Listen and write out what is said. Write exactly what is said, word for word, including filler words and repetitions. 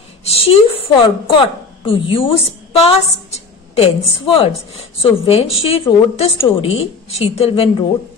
She forgot to use past tense words. So when she wrote the story, Sheetal when wrote